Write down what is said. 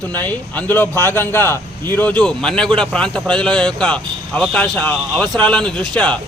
ఉన్నాయి. అందులో భాగంగా ఈరోజు మన్నెగూడ ప్రాంత ప్రజల యొక్క అవసరాలను దృష్ట్యా